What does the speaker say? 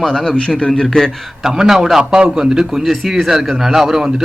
தாங்க விஷயம் தெரிஞ்சிருக்கு. தமன்னாவோட அப்பாவுக்கு வந்துட்டு கொஞ்சம் சீரியஸா இருக்கிறதுனால அவரை வந்துட்டு